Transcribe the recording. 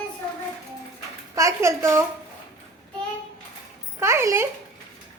काय खेळतो? काय ले?